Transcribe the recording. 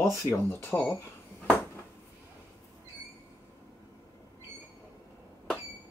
Glossy on the top.